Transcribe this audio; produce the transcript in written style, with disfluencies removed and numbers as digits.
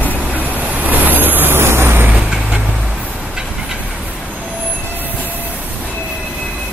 (no speech)